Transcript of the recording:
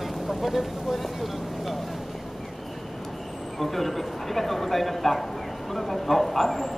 ご協力ありがとうございました。この先の安全。